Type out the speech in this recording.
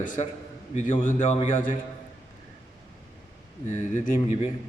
Arkadaşlar, videomuzun devamı gelecek. Dediğim gibi.